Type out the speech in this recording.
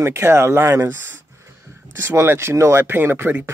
In the Carolinas. Just want to let you know I paint a pretty